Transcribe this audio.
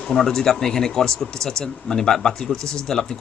কোনোটা যদি আপনি এখানে খরচ করতে চাচ্ছেন, মানে বাতিল করতে চাচ্ছেন, তাহলে আপনি।